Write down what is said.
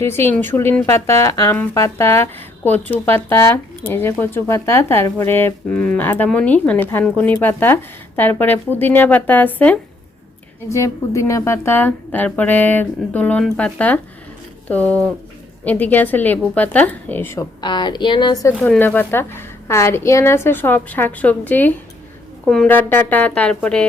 হচ্ছে ইনসুলিন পাতা, আম পাতা, কচু পাতা, এই যে কচু পাতা, তারপরে আদামনি মানে থানকুনি পাতা, তারপরে পুদিনা পাতা আছে, এই যে পুদিনা পাতা, তারপরে দোলন পাতা, তো এদিকে আছে লেবু পাতা, এইসব। আর ইয়ান আছে ধনিয়া পাতা, আর ইয়ান আছে সব শাকসবজি, কুমড়ার ডাঁটা, তারপরে।